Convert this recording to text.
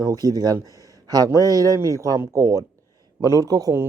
เขาคิดอย่างนั้น หากไม่ได้มีความโกรธ มนุษย์ก็คง